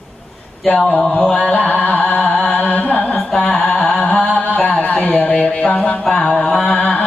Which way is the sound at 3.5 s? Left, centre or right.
Left.